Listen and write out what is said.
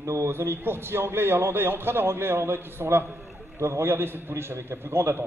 Nos amis courtiers anglais, irlandais et entraîneurs anglais et irlandais qui sont là doivent regarder cette pouliche avec la plus grande attention.